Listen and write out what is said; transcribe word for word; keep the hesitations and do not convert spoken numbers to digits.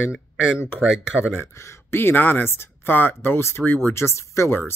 And Craig Covenant. Being honest, thought those three were just fillers.